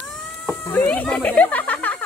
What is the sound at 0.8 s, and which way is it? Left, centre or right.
Speech, centre.